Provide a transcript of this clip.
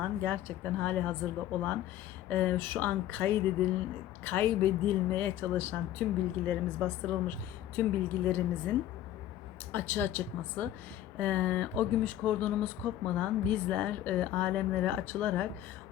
Gerçekten hali hazırda olan, şu an kaybedilmeye çalışan tüm bilgilerimiz, bastırılmış tüm bilgilerimizin açığa çıkması. O gümüş kordonumuz kopmadan bizler alemlere açılarak.